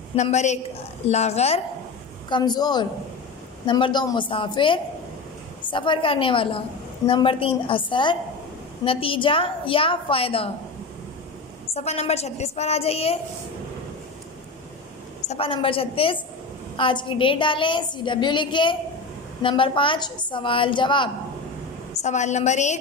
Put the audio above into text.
Number 1 लागर, कमज़ोर। Number 2 मुसाफिर, सफ़र करने वाला। नंबर 3 असर, नतीजा या फ़ायदा। सफ़ा नंबर 36 पर आ जाइए। सफ़ा नंबर 36, आज की डेट डालें, CW लिखें। नंबर 5 सवाल जवाब। सवाल नंबर 1।